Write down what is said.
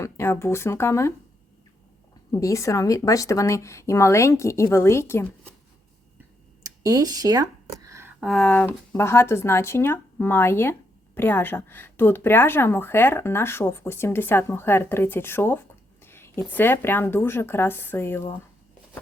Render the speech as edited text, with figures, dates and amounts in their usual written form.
Бусинками, бісером. Бачите, вони і маленькі, і великі. І ще багато значення має пряжа. Тут пряжа мохер на шовку. 70 мохер, 30 шовк. І це прям дуже красиво.